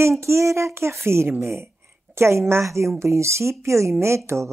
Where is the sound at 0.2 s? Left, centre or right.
Right.